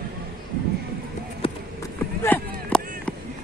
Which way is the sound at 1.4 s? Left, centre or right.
Left.